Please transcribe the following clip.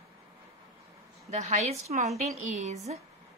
The highest mountain is